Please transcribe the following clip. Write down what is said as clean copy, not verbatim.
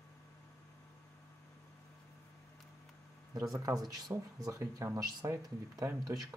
Для заказа часов заходите на наш сайт viptime.ru.